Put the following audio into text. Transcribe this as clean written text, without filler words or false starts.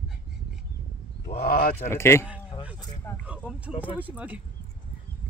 와, 잘했다. 오케이. 엄청 소심하게.